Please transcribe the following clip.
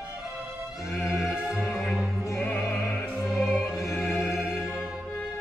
Vissero in questo dì.